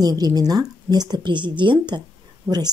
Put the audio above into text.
Времена вместо президента в России.